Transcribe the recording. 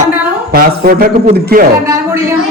പാസ്പോർട്ടൊക്കെ പുതുക്കിയോ?